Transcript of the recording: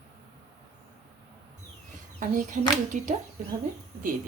আমি এখানে রুটিটা এভাবে দিয়ে দিই।